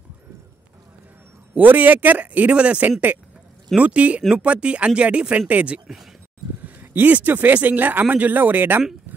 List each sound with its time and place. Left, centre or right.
1.5 s speech: right